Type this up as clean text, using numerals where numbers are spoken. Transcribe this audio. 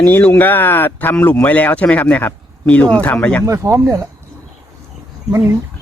อันนี้ลุงก็ทำหลุมไว้แล้วใช่ไหมครับเนี่ยครับ มีหลุมทำไว้ยัง ไม่พร้อมเนี่ยแหละ มัน